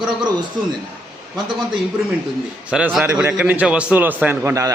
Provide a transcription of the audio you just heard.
ఒకరొకరు వస్తుంది, కొంత కొంత ఇంప్రూవ్మెంట్ ఉంది. సరే సార్, ఇప్పుడు ఎక్కడి నుంచో వస్తువులు వస్తాయనుకోండి.